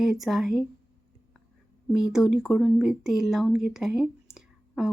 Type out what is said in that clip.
घ्यायचं आहे. मी दोन्हीकडून बी तेल लावून घेत आहे.